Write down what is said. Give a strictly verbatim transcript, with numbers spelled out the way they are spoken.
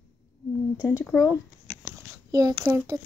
Mm, Tentacruel? Yeah, Tentacruel.